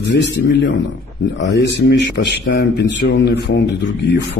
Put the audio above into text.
200 миллионов. А если мы еще посчитаем пенсионный фонд и другие фонды,